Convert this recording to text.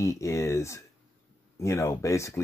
Is, you know, basically.